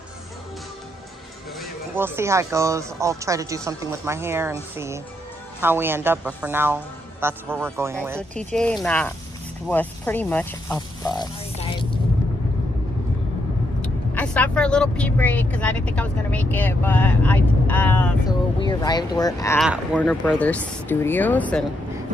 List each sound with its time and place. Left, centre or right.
1.6 s speech: centre
8.5 s speech: centre
13.7 s speech: centre
19.6 s speech: centre